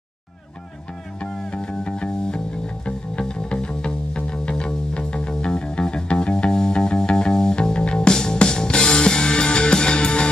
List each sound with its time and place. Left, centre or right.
1.2 s music: centre